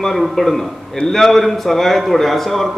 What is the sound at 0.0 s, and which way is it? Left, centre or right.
A man's voice, centre.